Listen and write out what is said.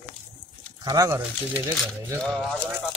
খাড়া করো, একটু দেবে করো, এবে করো।